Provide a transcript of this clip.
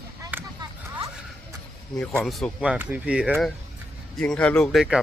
มีความสุขมากพี่ๆเออ ยิ่งถ้าลูกได้กลับ